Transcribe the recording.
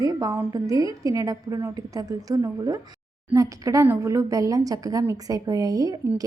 బాగుంటుంది తినేటప్పుడు నోటికి తగులుతూ నువ్వులు. నాకు ఇక్కడ నువ్వులు బెల్లం చక్కగా మిక్స్ అయిపోయాయి.